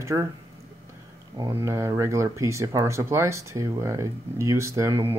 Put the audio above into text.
On regular PC power supplies to use them.